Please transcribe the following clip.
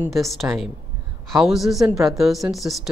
This time. Houses and brothers and sisters.